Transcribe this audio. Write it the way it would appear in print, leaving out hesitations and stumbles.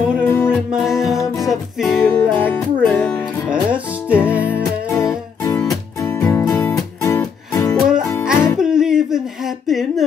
Her in my arms, I feel like Fred Astaire. Well, I believe in happiness.